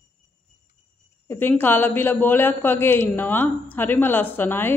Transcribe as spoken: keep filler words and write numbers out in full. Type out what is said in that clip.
ඉතින් කාලා බීලා බෝලයක් වගේ ඉන්නවා. හරිම ලස්සනයි.